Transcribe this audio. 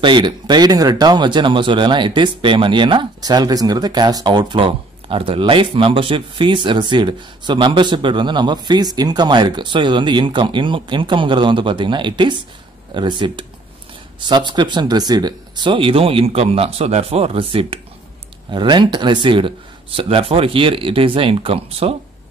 Paid. பெய்டுங்கிற term வச்சு நம்ம சொல்லலாம் it is payment. ஏன்னா சேலரிஸ்ங்கிறது கேஷ் அவுட்ஃப்ளோ. அடுத்து life membership fees received. So membership வந்து நம்ம ஃபீஸ் இன்கம் ஆயிருக்கு. ஸோ இது வந்து இன்கம். இன்கம்ங்கிறது வந்து பார்த்தீங்கன்னா it is receipt. Subscription received. So இதுவும் இன்கம் தான். So therefore receipt. Rent received. So therefore here it is a income. So.